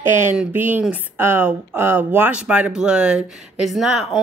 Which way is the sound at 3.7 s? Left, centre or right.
Centre.